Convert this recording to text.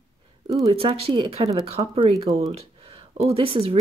Ooh, it's actually a kind of a coppery gold. Oh, this is